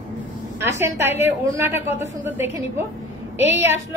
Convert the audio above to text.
আসেন তাইলে ওড়নাটা কত সুন্দর দেখে নিব। এই আসলো।